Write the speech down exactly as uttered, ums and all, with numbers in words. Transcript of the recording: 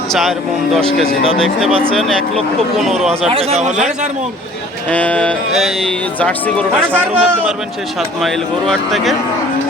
চার মন দশ কেজি। তা দেখতে পাচ্ছেন, এক লক্ষ পনেরো হাজার টাকা হলে আহ, এই জার্সি গরুটা সংগ্রহ করতে পারবেন সেই সাত মাইল গরুহাট থেকে।